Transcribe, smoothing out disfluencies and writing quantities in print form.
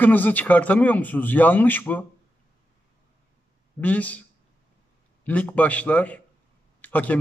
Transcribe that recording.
Gıkınızı çıkartamıyor musunuz? Yanlış bu. Biz lig başlar, hakem.